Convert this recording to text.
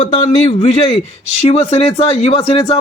मतांनी विजयी शिवसेनेचा, युवा सेनेचा.